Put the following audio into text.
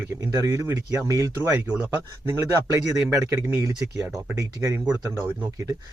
ഇന്റർവ്യൂവിൽ വിളിക്കുക, mail through ആയിരിക്കുള്ളൂ. അപ്പോൾ നിങ്ങളിത് അപ്ലൈ ചെയ്ത് കഴിയുമ്പോൾ ഇടയ്ക്കിടയ്ക്ക് മെയിൽ ചെക്ക് ചെയ്യുക കേട്ടോ. അപ്പോൾ ഡേറ്റും കാര്യം കൊടുത്തിട്ടുണ്ടാവും, അവർ നോക്കിയിട്ട്.